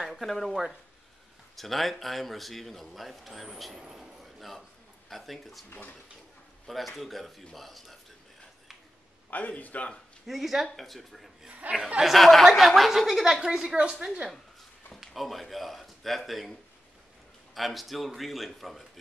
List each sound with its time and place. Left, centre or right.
0.0 s a sound: centre
0.5 s a woman's voice: centre
1.6 s a man's voice: centre
3.8 s a sound: centre
5.1 s a man's voice: centre
5.7 s a man's voice: left
6.7 s a man's voice: centre
9.3 s a man's voice: left
10.2 s a man's voice: centre
11.6 s speech: right
12.0 s a man's voice: centre
15.0 s speech: centre
17.6 s a man's voice: centre